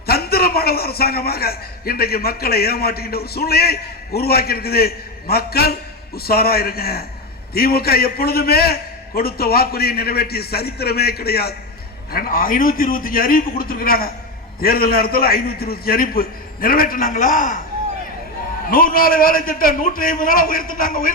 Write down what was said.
தந்திரமான அரசாங்கமாக இன்றைக்கு மக்களை ஏமாற்றுகின்ற ஒரு சூழ்நிலையை உருவாக்கி இருக்குது. மக்கள் உஷாரா இருங்க. திமுக எப்பொழுதுமே கொடுத்த வாக்குறுதியை நிறைவேற்றிய சரித்திரமே கிடையாது. 525 அறிவிப்பு கொடுத்திருக்கிறாங்க. தேர்தல் நேரத்தில் 525 அறிவிப்பு நிறைவேற்றினாங்களா? 100 நாள் வேலை திட்டம் 150 நாளா உயர்த்தினாங்க.